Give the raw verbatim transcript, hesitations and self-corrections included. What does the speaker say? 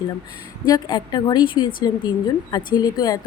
যাক, একটা ঘরেই শুয়েছিলাম তিনজন। আর ছেলে তো এত।